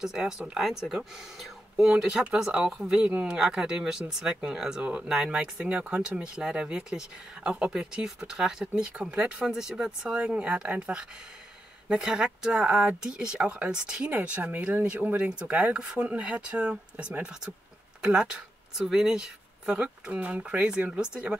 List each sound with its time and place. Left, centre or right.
0.0 s speech: centre
20.1 s speech: right